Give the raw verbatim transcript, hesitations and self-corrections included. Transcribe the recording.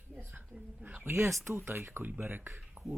Jest tutaj. O, jest tutaj koliberek.